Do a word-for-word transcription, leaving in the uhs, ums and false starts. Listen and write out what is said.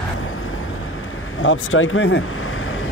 आप स्ट्राइक में हैं?